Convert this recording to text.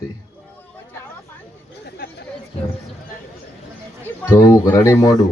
તો રણી મોડું.